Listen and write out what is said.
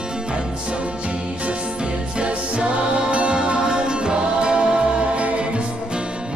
And so Jesus is the sunrise.